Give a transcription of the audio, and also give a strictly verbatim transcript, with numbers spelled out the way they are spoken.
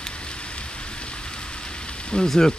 What is there?